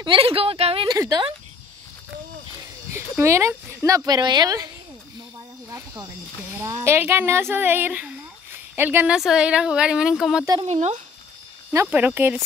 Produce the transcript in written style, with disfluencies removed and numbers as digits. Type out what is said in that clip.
Miren cómo camina el don. Miren, no, pero él. No vaya a jugar porque va a venir quebrado. El ganoso de ir. El ganoso de ir a jugar y miren cómo terminó. No, pero que